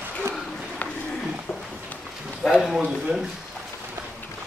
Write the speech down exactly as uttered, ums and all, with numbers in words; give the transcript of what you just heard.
zweiter Mose fünf.